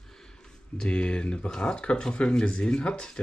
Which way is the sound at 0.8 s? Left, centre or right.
Left.